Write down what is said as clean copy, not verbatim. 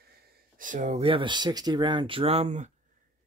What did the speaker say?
So we have a 60 round drum.